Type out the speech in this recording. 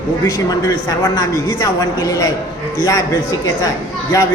OBC मंडळी सर्वांना आम्ही हीच आव्हान केलेलं आहे की या अभ्यासिकेचा या.